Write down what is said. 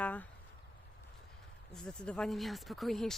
Ja zdecydowanie miałam spokojniejszy.